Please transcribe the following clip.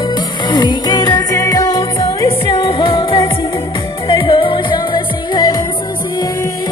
你给的解药早已消耗殆尽，奈何我伤了心还不死心。